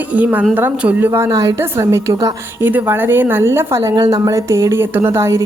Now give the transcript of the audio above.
ഈ മന്ത്രം ചൊല്ലുവാനായിട്ട് ശ്രമിക്കുക. ഇത് വളരെ നല്ല ഫലങ്ങൾ നമ്മളെ തേടിയെത്തുന്നതായിരിക്കും.